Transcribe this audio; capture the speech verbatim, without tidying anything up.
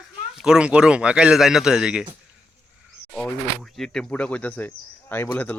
করুম করুম, আকাইলে যাই না তো এদিকে। ওই টেম্পুটা কইতাছে আমি বলে।